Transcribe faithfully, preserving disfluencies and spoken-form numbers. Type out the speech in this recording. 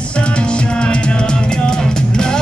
Sunshine of your love.